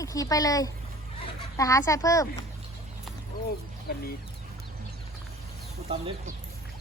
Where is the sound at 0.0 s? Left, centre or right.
Centre.